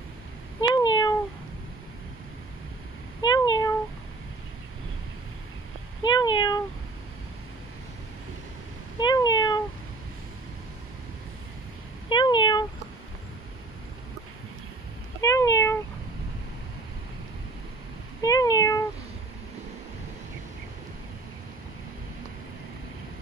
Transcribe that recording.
Meow meow. Meow meow. Meow meow. Meow meow. Meow meow. Meow meow. Meow meow.